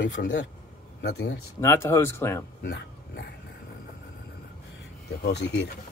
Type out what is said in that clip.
From there, nothing else. Not the hose clamp. No. The hose is here.